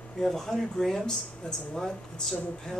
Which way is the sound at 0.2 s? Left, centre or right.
Centre.